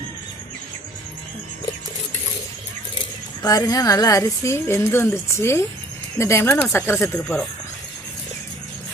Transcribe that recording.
பாருங்கள், நல்லா அரிசி வெந்து வந்துருச்சு. இந்த டைமில் நம்ம சர்க்கரை சேர்த்துக்க போகிறோம்.